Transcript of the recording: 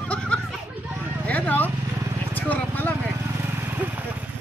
Ayan o. Tsura pa lang eh.